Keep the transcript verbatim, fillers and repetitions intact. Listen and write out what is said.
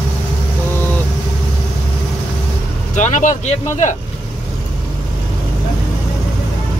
तो जाना बस गेट में से।